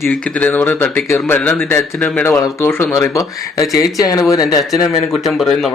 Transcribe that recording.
ജീവിക്കത്തില്ല എന്ന് പറഞ്ഞ് തട്ടിക്കയറുമ്പോൾ എല്ലാം നിന്റെ അച്ഛനും അമ്മയുടെ വളർത്തുദോഷം എന്ന് പറയുമ്പോൾ ചേച്ചി അങ്ങനെ പോലും എന്റെ അച്ഛനും അമ്മേനെ കുറ്റം പറയും.